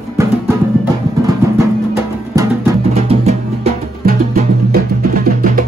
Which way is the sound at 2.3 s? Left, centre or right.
Centre.